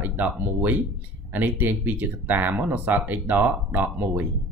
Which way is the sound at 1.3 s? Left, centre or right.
Right.